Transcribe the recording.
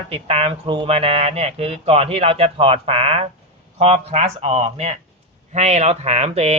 ติดตามครูมานานเนี่ยคือก่อนที่เราจะถอดฝาครอบคลัตช์ออกเนี่ย ให้เราถามตัวเอง